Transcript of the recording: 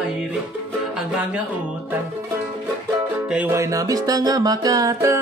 Ang mga utang kay way namista nga makata.